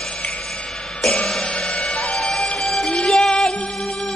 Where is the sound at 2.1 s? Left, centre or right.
Centre.